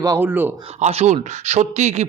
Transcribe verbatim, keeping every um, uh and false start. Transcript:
বাহুল্য। আসুন, সত্যিই কি।